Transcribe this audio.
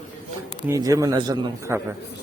Nie idziemy na żadną kawę.